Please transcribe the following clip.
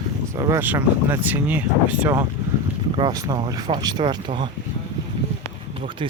Завершимо на ціні ось цього прекрасного гольфа 4 2000.